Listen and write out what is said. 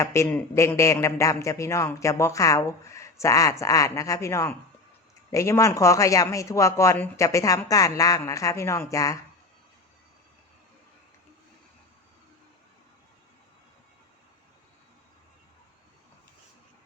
เป็นแดงๆดำๆจ้ะพี่น้องจะบ่ขาวสะอาดสะอาดนะคะ พี่น้อง เดี๋ยวยายม่อนขอขยำให้ทั่วก่อนจะไปทำการล้างนะคะ พี่น้องจ้า